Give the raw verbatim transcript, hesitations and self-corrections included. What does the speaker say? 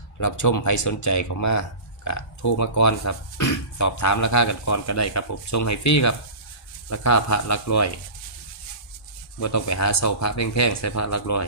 รับชมใครสนใจเข้ามาก็โทรมาก่อนครับ สอบถามราคากันก่อนก็ได้ครับผมส่งให้ฟรีครับ ราคาพระหลักร้อย บ่ต้องไปหาเช่าพระแพงๆใส่พระหลักร้อย